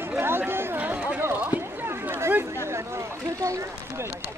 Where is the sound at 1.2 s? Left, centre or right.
Right.